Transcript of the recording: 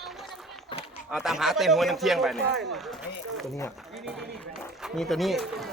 เอาตามหาเต้หัวน้ำเที่ยงไปเนี่ย ตัวนี้ นี่ตัวนี้